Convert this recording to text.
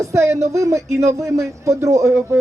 Стає новими і новими.